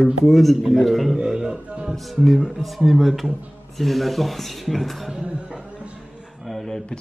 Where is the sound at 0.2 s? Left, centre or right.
Centre.